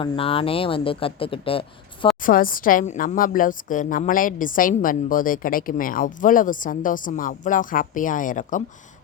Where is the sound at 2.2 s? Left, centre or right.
Left.